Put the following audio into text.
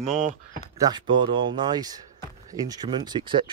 More dashboard all nice, instruments, etc.